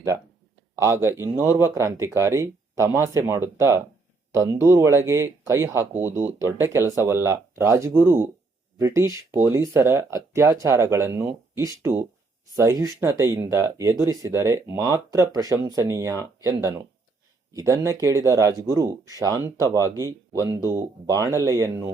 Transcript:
ಆಗ ಇನ್ನೋರ್ವ ಕ್ರಾಂತಿಕಾರಿ ತಮಾಷೆ ಮಾಡುತ್ತಾ, ತಂದೂರ್ ಒಳಗೆ ಕೈ ಹಾಕುವುದು ದೊಡ್ಡ ಕೆಲಸವಲ್ಲ. ರಾಜ್ಗುರು ಬ್ರಿಟಿಷ್ ಪೊಲೀಸರ ಅತ್ಯಾಚಾರಗಳನ್ನು ಇಷ್ಟು ಸಹಿಷ್ಣುತೆಯಿಂದ ಎದುರಿಸಿದರೆ ಮಾತ್ರ ಪ್ರಶಂಸನೀಯ ಎಂದನು. ಇದನ್ನ ಕೇಳಿದ ರಾಜ್ಗುರು ಶಾಂತವಾಗಿ ಒಂದು ಬಾಣಲೆಯನ್ನು.